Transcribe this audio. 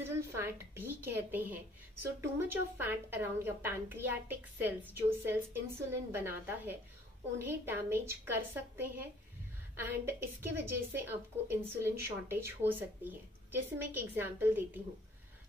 Fat भी कहते हैं। So too much of fat around your pancreatic cells, जो सेल्स इंसुलिन बनाता है, उन्हें डैमेज कर सकते हैं एंड इसके वजह से आपको इंसुलिन शॉर्टेज हो सकती है। जैसे मैं एक एग्जांपल देती हूँ।